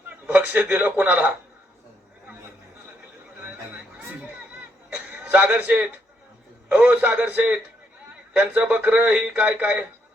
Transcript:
बक्षीस दिलं कोणाला? सागर शेठ, हो सागर शेठ, त्यांचं बकर ही काय काय.